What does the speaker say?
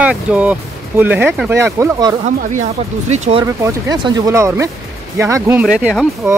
जो पुल है कर्णप्रयाग पुल, और हम अभी यहाँ पर दूसरी छोर में पहुँच चुके हैं संजूबुला और में यहाँ घूम रहे थे हम।